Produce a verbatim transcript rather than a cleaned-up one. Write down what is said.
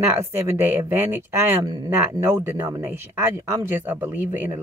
Not a seven-day advantage. I am not no denomination. I, I'm just a believer in the